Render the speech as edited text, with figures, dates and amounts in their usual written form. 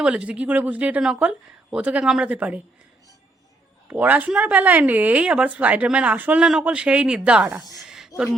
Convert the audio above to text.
বলেছে? তুই কী করে বুঝলি এটা নকল? ও তোকে কামড়াতে পারে। পড়াশোনার বেলায় নেই, আবার স্পাইডারম্যান আসল না নকল সেই নিয়ে দাঁড়া তোর।